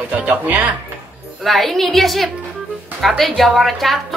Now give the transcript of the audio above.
Cocoknya. Lah ini dia sip. Katanya jawara catur.